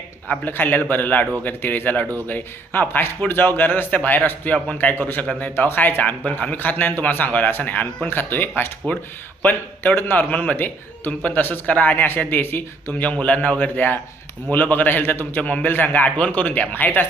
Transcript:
आपलं खाल्लेलं बरं, लाडू वगैरे, तिळीचा लाडू वगैरे. हां, फास्ट फूड जेव्हा गरज असते, बाहेर असतोय आपण, काय करू शकत नाही, तेव्हा खायचं. आम्ही खात नाही आणि तुम्हाला सांगायला असं नाही, आम्ही पण खातोय फास्ट फूड, पण तेवढं नॉर्मलमध्ये. तुम्ही पण तसंच करा आणि अशा देशी तुमच्या मुलांना वगैरे द्या. मुलं बघत असेल तर तुमच्या मम्मीला सांगा, आठवण करून द्या, माहीत.